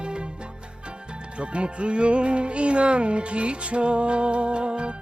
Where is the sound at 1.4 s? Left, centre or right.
Right.